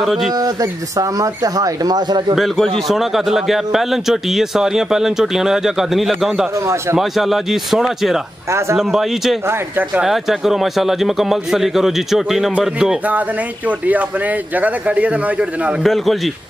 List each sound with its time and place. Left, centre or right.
0.0 s a man's voice: centre
0.3 s speech: right
2.3 s a man's voice: centre
8.5 s speech: right
8.7 s a man's voice: centre
13.7 s speech: centre
15.8 s a man's voice: centre